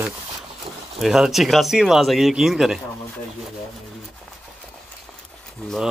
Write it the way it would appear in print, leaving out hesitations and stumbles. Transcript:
यार अच्छी खासी आवाज़ आई, यकीन करें। अल्लाह।